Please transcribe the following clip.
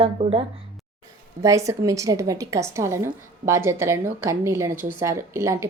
కూడా వయసుకు మించినటువంటి కష్టాలను, బాధ్యతలను, కన్నీళ్లను చూశారు. ఇలాంటి.